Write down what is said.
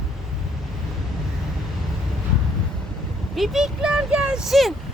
Bebekler gelsin.